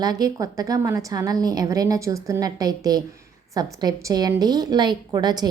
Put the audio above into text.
అలాగే కొత్తగా మన ఛానల్ని ఎవరైనా చూస్తున్నట్టయితే సబ్స్క్రైబ్ చేయండి, లైక్ కూడా చేయండి.